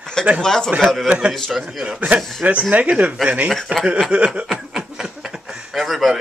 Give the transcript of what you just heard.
I can laugh about it at least, you know. That's negative, Vinny. Everybody.